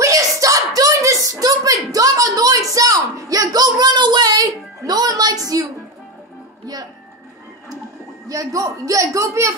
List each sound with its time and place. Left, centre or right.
0.0 s a sound: right
6.6 s speech: right
8.3 s a man's voice: right